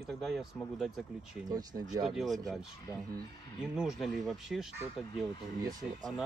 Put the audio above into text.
И тогда я смогу дать заключение, Точный что делать уже. Дальше. Да. И нужно ли вообще что-то делать, если она.